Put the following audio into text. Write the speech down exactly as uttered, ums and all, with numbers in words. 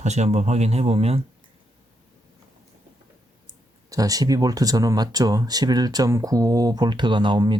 다시 한번 확인해 보면, 자, 십이 볼트 전원 맞죠? 십일 점 구오 볼트가 나옵니다.